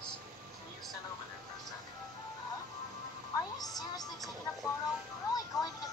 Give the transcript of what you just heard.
Can you stand over there for a second? Huh? Are you seriously taking a photo? We're only going to get